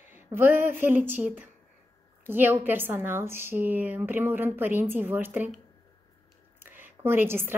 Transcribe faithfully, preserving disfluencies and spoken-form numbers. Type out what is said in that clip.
Vă felicit, eu personal și în primul rând părinții voștri, cu înregistrarea.